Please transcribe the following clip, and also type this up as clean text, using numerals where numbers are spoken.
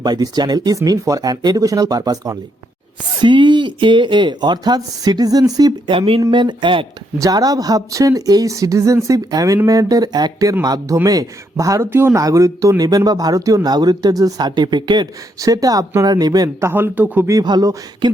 By this channel is meant for an educational purpose only. CAA অর্থাৎ citizenship amendment act. যারা ভাবছেন এই citizenship অ্যামেন্ডমেন্টের অ্যাক্টের মাধ্যমে ভারতীয় নাগরিকত্ব নেবেন বা ভারতীয় নাগরিকত্বের যে সার্টিফিকেট সেটা আপনারা নেবেন, তাহলে তো খুবই ভালো। কিন্তু